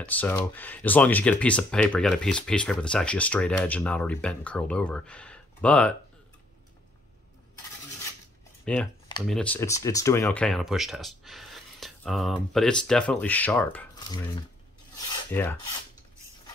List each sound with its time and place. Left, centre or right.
0.0 s speech: centre
8.7 s speech: centre
15.0 s filing: centre